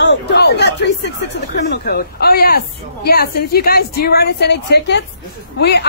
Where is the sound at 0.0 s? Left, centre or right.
Left.